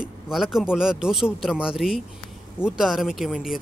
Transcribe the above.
வழக்கம் போல் தோசை ஊற்றுற மாதிரி ஊற்ற ஆரம்பிக்க வேண்டியது.